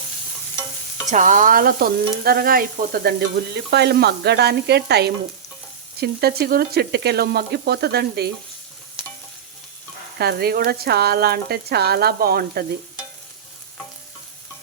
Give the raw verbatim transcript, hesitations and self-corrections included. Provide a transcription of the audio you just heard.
చాలా తొందరగా అయిపోతుందండి. ఉల్లిపాయలు మగ్గడానికే టైము. చింత చిగురు చిటికెలో మగ్గిపోతుందండి. కర్రీ కూడా చాలా అంటే చాలా బాగుంటుంది.